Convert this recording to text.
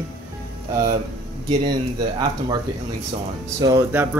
get in the aftermarket endlinks on. So that